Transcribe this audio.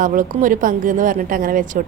അവൾക്കും ഒരു പങ്ക് എന്ന് പറഞ്ഞിട്ട് അങ്ങനെ വെച്ചു.